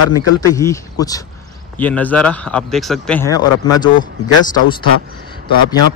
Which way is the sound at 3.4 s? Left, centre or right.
Left.